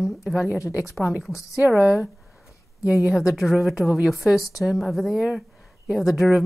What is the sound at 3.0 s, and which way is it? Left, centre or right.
A woman's voice, centre.